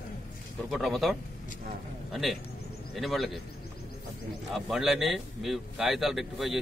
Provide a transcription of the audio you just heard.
కొనుక్కుంటారా మొత్తం అన్నీ? ఎన్ని బండ్లకి? ఆ బండ్లన్నీ మీ కాగితాలు రెక్టిఫై చేసి.